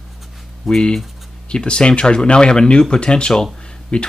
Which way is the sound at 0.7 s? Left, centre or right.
Centre.